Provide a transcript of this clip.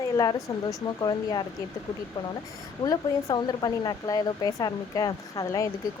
எல்லாரும் சந்தோஷமாக குழந்தைய ஆரத்தி எடுத்து கூட்டிகிட்டு போனோன்னே உள்ளே போய் சவுந்தரபாண்டி நக்கலாக ஏதோ பேச ஆரம்பிக்க, அதெல்லாம் எதுக்கு?